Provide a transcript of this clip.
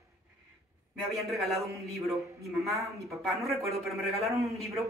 Me habían regalado un libro, mi mamá, mi papá, no recuerdo, pero me regalaron un libro.